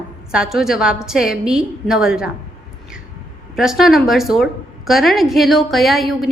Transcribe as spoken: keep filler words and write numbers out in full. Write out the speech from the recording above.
સાચો જવાબ છે બી નવલરામ. પ્રશ્ન નંબર સોળ, કરણ ઘેલો કયા યુગની?